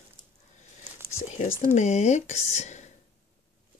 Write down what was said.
So here's the mix.